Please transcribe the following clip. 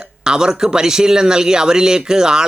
അവർക്ക് പരിശീലനം നൽകി അവരിലേക്ക്.